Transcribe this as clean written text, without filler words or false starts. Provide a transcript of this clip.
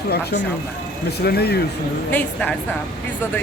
Akşam Akşamlar. Mesela ne yiyorsunuz? Ne istersen. Pizza da.